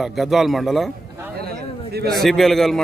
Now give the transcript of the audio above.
గద్వాల్ మండలం, సిబిఎల్.